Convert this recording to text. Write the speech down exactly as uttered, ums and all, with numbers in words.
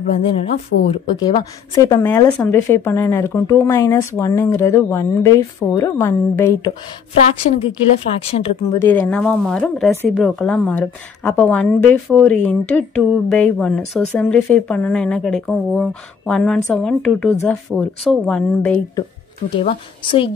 வந்து என்னென்னா ஃபோர் ஓகேவா ஸோ இப்போ மேலே சிம்பிளிஃபை பண்ண என்ன இருக்கும் two minus ஒன்னுங்கிறது one by four one by two ஃப்ராக்ஷனுக்கு கீழே ஃப்ராக்ஷன் இருக்கும்போது இது என்னவா மாறும் ரெசிப்ரோக்கலாக மாறும் அப்போ one by four into two by ஒன்று ஸோ சிம்பிளிஃபை பண்ணணும்னா என்ன கிடைக்கும் ஓ one ones are one two twos are four so one by two ஓகேவா ஸோ.